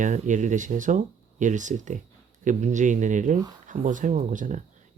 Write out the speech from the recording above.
얘를 대신해서 얘를 쓸 때 그 문제에 있는 애를 한번 사용한 거잖아.